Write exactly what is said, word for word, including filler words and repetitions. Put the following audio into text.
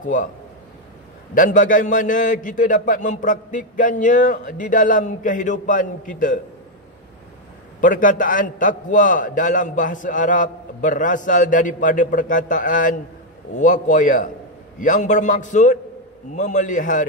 Takwa dan bagaimana kita dapat mempraktikkannya di dalam kehidupan kita. Perkataan takwa dalam bahasa Arab berasal daripada perkataan waqaya yang bermaksud memelihara.